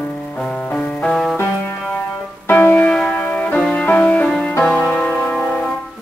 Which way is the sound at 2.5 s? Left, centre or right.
Left.